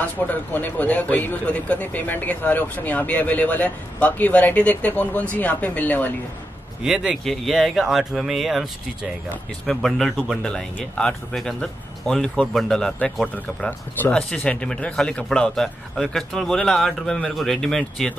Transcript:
Transport हर कोने पे हो जाएगा, कहीं भी उसको दिक्कत नहीं। पेमेंट के सारे ऑप्शन यहाँ भी अवेलेबल है। बाकी वैरायटी देखते हैं कौन कौन सी यहाँ पे मिलने वाली है। ये देखिए, ये आएगा 8 रुपए में, ये अनस्टिच आएगा। इसमें bundle to bundle आएंगे। 8 रुपए के अंदर only for bundle आता है, कॉटन कपड़ा। और 80 सेंटीमीटर का खाली कपड़ा होता है। अगर कस्टमर बोले ना 8 रुपए में मेरे को रेडीमेड चाहिए तो।